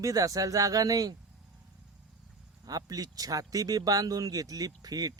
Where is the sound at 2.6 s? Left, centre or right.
Right.